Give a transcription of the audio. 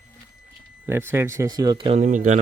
Left side chassis okay ఉంది మీకు.